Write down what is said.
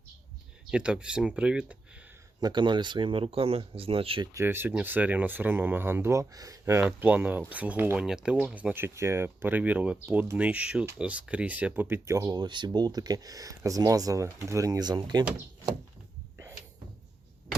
І так, всім привіт! На каналі "Своїми руками". Значить, сьогодні в серії у нас Renault Megane 2. Планове обслуговування ТО. Значить, перевірили по днищу, скрізь попідтягували всі болтики, змазали дверні замки.